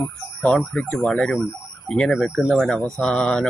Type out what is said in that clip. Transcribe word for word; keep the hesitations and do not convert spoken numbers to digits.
Conflict വളരും. ഇങ്ങനെ വെക്കുന്നവൻ അവസാനം.